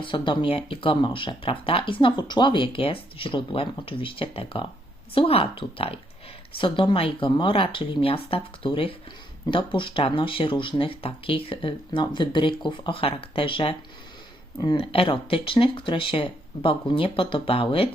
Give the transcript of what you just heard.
Sodomie i Gomorze, prawda? I znowu człowiek jest źródłem oczywiście tego zła tutaj. Sodoma i Gomora, czyli miasta, w których dopuszczano się różnych takich no, wybryków o charakterze erotycznych, które się Bogu nie podobały.